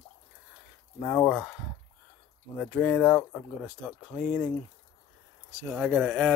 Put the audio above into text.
Now I'm gonna drain it out. I'm gonna start cleaning. So I gotta add.